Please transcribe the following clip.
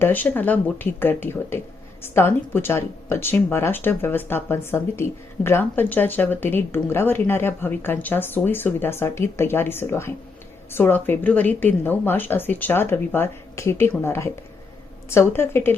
दर्शनाला मोठी गर्दी होते. स्थानिक पुजारी, पश्चिम महाराष्ट्र व्यवस्थापन समिती, ग्रामपंचायतच्या वतीने डोंगरावर येणाऱ्या भाविकांच्या सोयी सुविधासाठी तयारी सुरू आहे. 16 फेब्रुवारी ते 9 मार्च असे 4 रविवार खेटे होणार आहेत. चौथ्या खेटेला.